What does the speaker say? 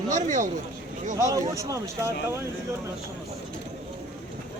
Bunlar mı yavru? Yok Daha abi. uçmamış, daha tavan yüzü görmemiş.